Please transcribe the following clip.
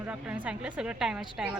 डॉक्टरांनी सांगितलं सगळं टायमाच्या टायमाला.